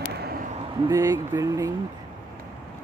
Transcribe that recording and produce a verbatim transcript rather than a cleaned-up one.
Big building.